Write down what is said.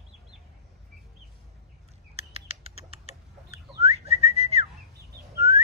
(no speech)